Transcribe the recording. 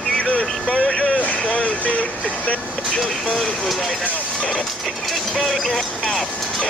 Either exposure or is being extended just vertically right now. It's just vertical now.